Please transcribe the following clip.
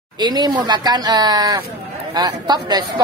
Ini merupakan top.